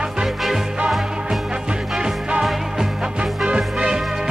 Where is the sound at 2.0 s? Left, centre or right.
Centre.